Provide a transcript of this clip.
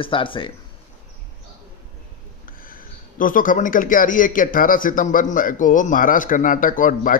विस्तार से। दोस्तों, खबर निकल के आ रही है कि 18 सितंबर को महाराष्ट्र, कर्नाटक और